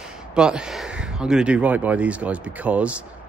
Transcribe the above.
But I'm going to do right by these guys because